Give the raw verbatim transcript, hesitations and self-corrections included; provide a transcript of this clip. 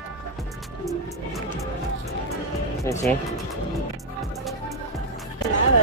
You see?